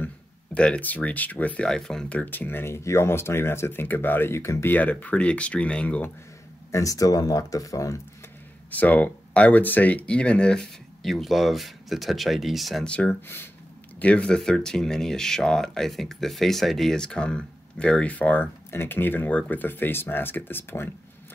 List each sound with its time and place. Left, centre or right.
0.7 s speech: left
1.7 s speech: centre
2.1 s speech: left
4.4 s speech: left
4.6 s speech: left
6.7 s speech: left
8.6 s speech: left
11.0 s speech: centre
12.8 s speech: left; by 16.9 s centre
16.9 s speech: centre; by 20.9 s left